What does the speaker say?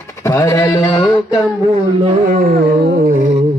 పరలోకములో.